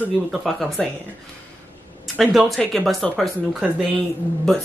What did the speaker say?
What the fuck I'm saying. And don't take it but so personal, because they ain't but